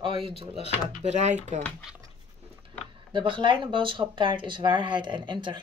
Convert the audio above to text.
Al je doelen gaat bereiken. De begeleidende boodschapkaart is waarheid en.